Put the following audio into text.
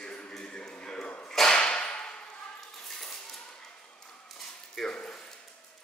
For me to get in the middle. Here.